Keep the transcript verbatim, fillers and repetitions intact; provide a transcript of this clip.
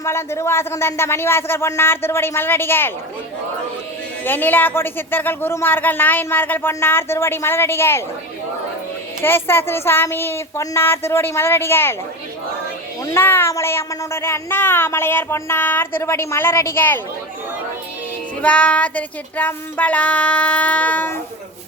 திருவாசகம் தந்த மணிவாசகர் பொன்னார் திருவடி மலரடிகள். எண்ணிலா கொடி சித்தர்கள், குருமார்கள், நாயன்மார்கள் பொன்னார் திருவடி மலரடிகள். சேஷாஸ்திரி சாமி பொன்னார் திருவடி மலரடிகள். உண்ணாமலை அம்மனுடைய அண்ணாமலையார் பொன்னார் திருவடி மலரடிகள். சிவா திருச்சிற்றம்பலம்.